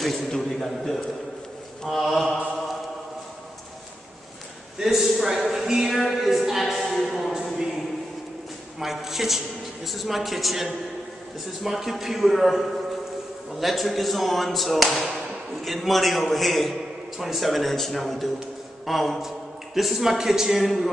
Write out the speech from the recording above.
Space to do what they gotta do. This right here is actually going to be my kitchen. This is my kitchen. This is my computer. Electric is on, so we get money over here. 27 inch, you know we do. This is my kitchen. We're